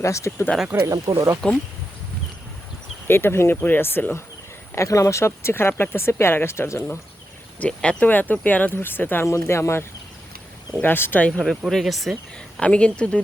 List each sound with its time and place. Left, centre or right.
0.0 s speech: left
0.3 s speech: left
0.7 s speech: right
1.1 s speech: right
3.1 s speech: left
4.7 s speech: left
7.6 s speech: centre
11.3 s speech: centre
12.5 s speech: centre